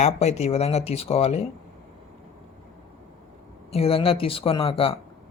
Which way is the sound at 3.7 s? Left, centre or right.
Centre.